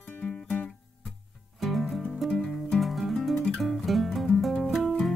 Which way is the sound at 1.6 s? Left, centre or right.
Centre.